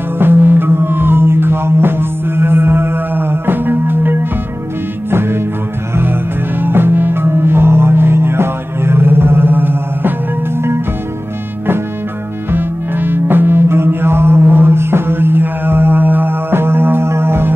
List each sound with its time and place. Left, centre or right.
0.2 s music: right
6.6 s music: right
12.4 s music: right